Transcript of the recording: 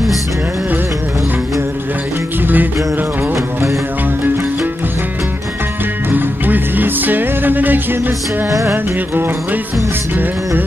Zzman, yerra-kem-id ar ɣur-i. Wid yessaramen ad kem-sɛan, iɣurr-iten zzman,